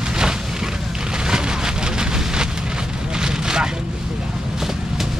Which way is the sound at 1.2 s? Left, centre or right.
Right.